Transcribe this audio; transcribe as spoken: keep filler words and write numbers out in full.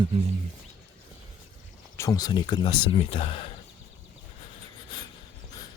음, 총선이 끝났습니다.